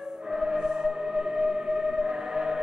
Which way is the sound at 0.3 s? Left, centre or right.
Centre.